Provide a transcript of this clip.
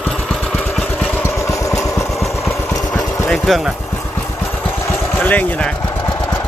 เร่งเครื่องหน่อย คันเร่งอยู่ไหน